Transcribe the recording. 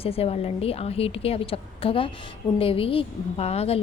వేసేసేవాళ్ళండి. ఆ హీట్కి అవి చక్కగా ఉండేవి బాగా.